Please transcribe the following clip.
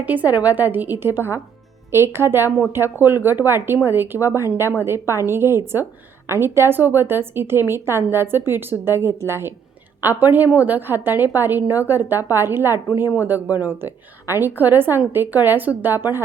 सर्वात आधी इथे पहा, एखाद्या मोठ्या खोलगट वाटीमध्ये किंवा भांड्यामध्ये पाणी घ्यायचं आणि त्यासोबतच इथे मी तांदळाचं पीठसुद्धा घेतलं आहे. आपण हे मोदक हाताने पारी न करता पारी लाटून हे मोदक बनवतोय आणि खरं सांगते, कळ्यासुद्धा आपण.